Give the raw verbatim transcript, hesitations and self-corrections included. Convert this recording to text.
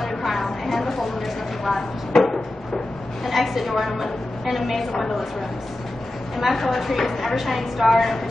To cry on, a hand to hold when there's nothing left, an exit door and a, win- and a maze of windowless rooms. In my poetry is an ever-shining star and a